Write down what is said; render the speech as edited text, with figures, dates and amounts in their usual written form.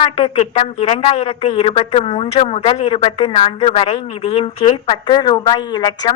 திட்டம் 2023 முதல் 24 வரை நிதியின் கீழ் 10 ரூபாய் லட்சம்.